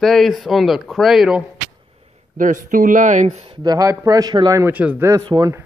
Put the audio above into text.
Stays on the cradle. There's two lines, the high pressure line, which is this one.